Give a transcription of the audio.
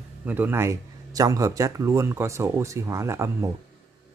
Nguyên tố này trong hợp chất luôn có số oxy hóa là âm 1.